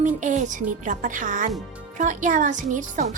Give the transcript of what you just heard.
มิน A ชนิดรับประทาน เพราะยาบางชนิดส่ง